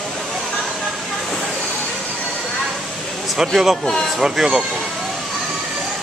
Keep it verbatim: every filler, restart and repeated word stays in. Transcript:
Сврти од околу, сврти од околу.